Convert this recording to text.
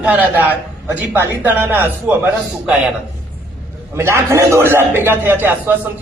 ઠારાદાર, હજી પાલીતાણાના આંસુ અમારા સુકાયા નથી. અમે લાખ ને 1.5 લાખ ભેગા થયા છે આશ્વાસન.